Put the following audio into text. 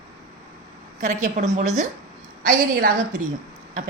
கரைக்கப்படும் பொழுது அயனிகளாக பிரியும். அப்போ